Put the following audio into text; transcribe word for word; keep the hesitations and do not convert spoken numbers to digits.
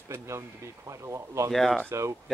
Been known to be quite a lot longer, Yeah. so.